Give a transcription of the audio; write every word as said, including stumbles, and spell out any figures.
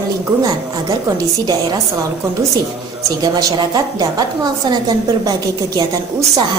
Lingkungan agar kondisi daerah selalu kondusif, sehingga masyarakat dapat melaksanakan berbagai kegiatan usaha.